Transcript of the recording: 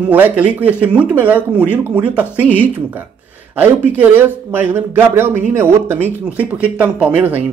Moleque ali que ia ser muito melhor que o Murilo tá sem ritmo, cara. Aí o Piquerez, mais ou menos, Gabriel Menino é outro também, que não sei por que que tá no Palmeiras ainda.